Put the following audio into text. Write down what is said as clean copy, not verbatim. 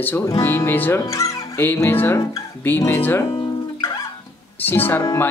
E major, A major, B major, C sharp.